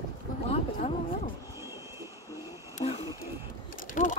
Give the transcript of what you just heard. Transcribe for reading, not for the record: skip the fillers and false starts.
What happened? I don't know. Well,